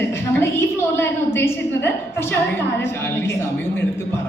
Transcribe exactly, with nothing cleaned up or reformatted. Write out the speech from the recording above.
നമ്മൾ ഈ ഫ്ലോറിലായിരുന്നു ഉദ്ദേശിച്ചിരുന്നത്, പക്ഷെ അത് താഴെ ഫ്ലോറിലേക്ക്. ശാലിനി, സമയം ഒന്ന് എടുത്ത് പറ.